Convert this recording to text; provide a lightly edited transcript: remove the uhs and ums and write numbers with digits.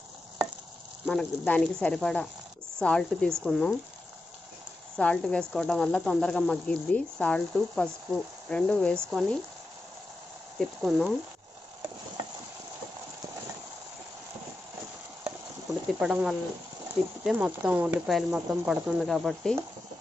మనకు దానికి సరిపడా సాల్ట్ తీసుకుందాం. సాల్ట్ వేసుకోవడం వల్ల తొందరగా మగ్గిద్ది. సాల్ట్ పసుపు రెండు వేసుకొని తిప్పుకుందాం. ఇప్పుడు తిప్పడం వల్ల తిప్పితే మొత్తం ఉల్లిపాయలు మొత్తం పడుతుంది కాబట్టి.